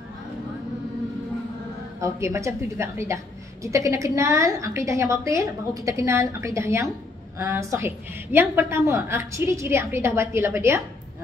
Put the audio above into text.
Okey, macam tu juga akidah. Kita kena kenal akidah yang batil, baru kita kenal akidah yang sahih. Yang pertama, ciri-ciri akidah batil apa dia?